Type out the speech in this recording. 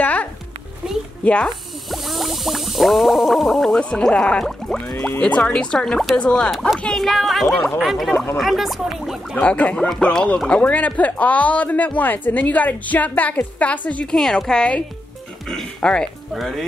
That? Me? Yeah? Oh, listen to that. Man. It's already starting to fizzle up. Okay, now I'm just holding it down. Okay. No, we're going to put all of them. We're going to put all of them at once, and then you got to jump back as fast as you can, okay? All right. Ready?